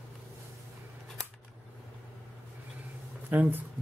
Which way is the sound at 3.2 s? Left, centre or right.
Right.